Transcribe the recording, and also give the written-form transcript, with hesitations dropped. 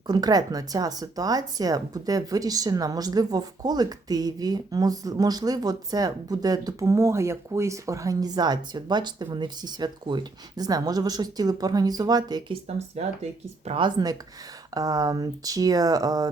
Конкретно ця ситуація буде вирішена, можливо, в колективі, можливо, це буде допомога якоїсь організації. От бачите, вони всі святкують. Не знаю, може, ви щось хотіли поорганізувати, якесь там свято, якийсь праздник, чи